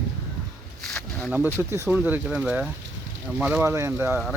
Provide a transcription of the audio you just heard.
நம்ம சுற்றி சூழ்ந்திருக்கிற இந்த மதவாதம் என்ற.